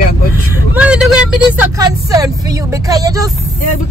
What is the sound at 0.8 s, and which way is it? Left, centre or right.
Speech, centre.